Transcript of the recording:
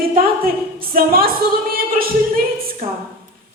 Вітати сама Соломія Крушельницька.